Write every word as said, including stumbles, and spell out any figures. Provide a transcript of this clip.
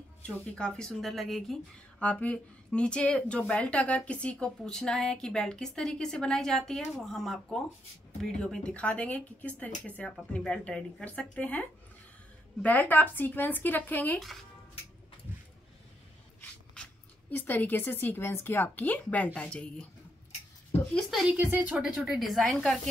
जो कि काफ़ी सुंदर लगेगी। आप नीचे जो बेल्ट, अगर किसी को पूछना है कि बेल्ट किस तरीके से बनाई जाती है, वो हम आपको वीडियो में दिखा देंगे कि किस तरीके से आप अपनी बेल्ट रेडी कर सकते हैं। बेल्ट आप सीक्वेंस की रखेंगे, इस तरीके से सीक्वेंस की आपकी बेल्ट आ जाएगी। तो इस तरीके से छोटे छोटे डिजाइन करके।